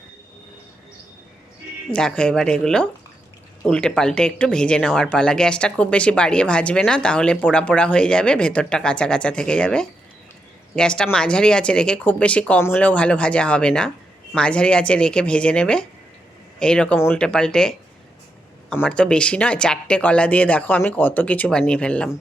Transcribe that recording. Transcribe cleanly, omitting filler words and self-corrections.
দেখো এবার এগুলো উল্টে পাল্টে একটু ভেজে নেওয়ার পালা। গ্যাসটা খুব বেশি বাড়িয়ে ভাজবে না, তাহলে পোড়া পোড়া হয়ে যাবে, ভেতরটা কাঁচা কাঁচা থেকে যাবে। গ্যাসটা মাঝারি আছে রেখে, খুব বেশি কম হলেও ভালো ভাজা হবে না, মাঝারি আছে রেখে ভেজে নেবে। এই রকম উল্টে পাল্টে। আমার তো বেশি নয়, 4টে কলা দিয়ে দেখো আমি কত কিছু বানিয়ে ফেললাম।